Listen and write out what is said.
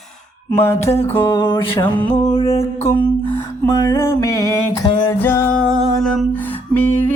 മതഘോഷം മുഴക്കും മഴമേഘജാലം. മിഴി.